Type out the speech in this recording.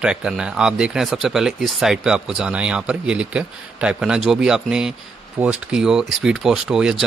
Track करना है। आप देख रहे हैं सबसे पहले इस साइट पे आपको जाना है, यहाँ पर ये लिख के टाइप करना है, जो भी आपने पोस्ट की हो, स्पीड पोस्ट हो या।